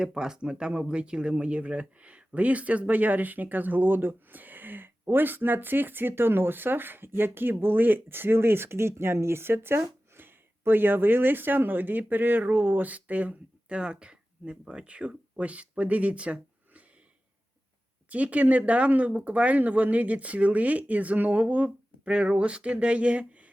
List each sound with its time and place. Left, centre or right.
0.0 s speech: centre
18.1 s speech: centre